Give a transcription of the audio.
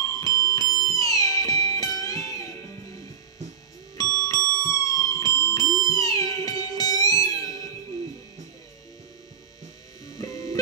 (no speech)